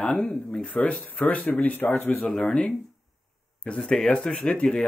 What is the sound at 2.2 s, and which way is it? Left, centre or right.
Speech, centre.